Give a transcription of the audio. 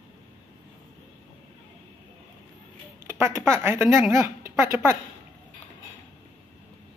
Cepat, cepat, ayo tendang ya. Cepat, cepat.